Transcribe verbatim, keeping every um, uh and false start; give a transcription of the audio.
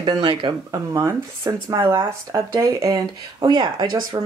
It's been like a, a month since my last update, and oh yeah, I just remembered.